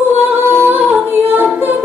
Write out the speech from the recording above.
Булган.